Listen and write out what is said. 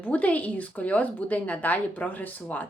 буде, і сколіоз буде й надалі прогресувати.